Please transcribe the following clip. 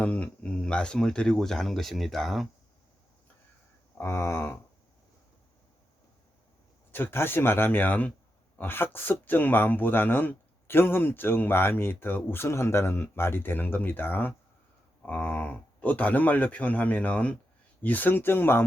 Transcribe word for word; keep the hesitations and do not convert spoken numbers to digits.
음, 말씀을 드리고자 하는 것입니다. 어, 즉 다시 말하면 어, 학습적 마음보다는 경험적 마음이 더 우선한다는 말이 되는 겁니다. 어, 또 다른 말로 표현하면은 이성적 마음.